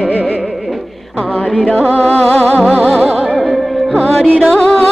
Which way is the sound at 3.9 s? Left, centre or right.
Centre.